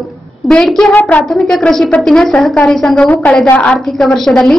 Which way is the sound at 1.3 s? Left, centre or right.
Centre.